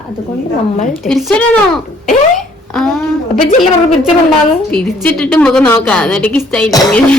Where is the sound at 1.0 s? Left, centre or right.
Centre.